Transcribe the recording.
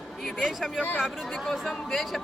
ఈ దేశం యొక్క అభివృద్ధి కోసం, దేశ